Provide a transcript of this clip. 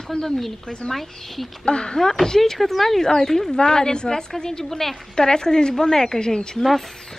Condomínio, coisa mais chique do mundo. Aham, gente, coisa mais linda. Olha, tem vários, ó. Lá dentro parece casinha de boneca. Parece casinha de boneca, gente. Nossa.